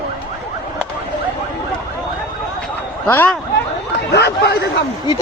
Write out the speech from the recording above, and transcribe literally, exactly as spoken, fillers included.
লাগা।